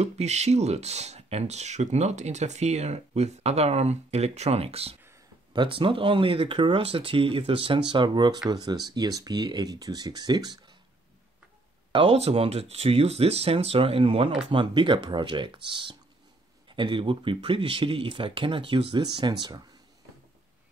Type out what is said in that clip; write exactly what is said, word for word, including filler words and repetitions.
Should be shielded and should not interfere with other electronics. But not only the curiosity if the sensor works with this E S P eighty-two sixty-six, I also wanted to use this sensor in one of my bigger projects. And it would be pretty shitty if I cannot use this sensor.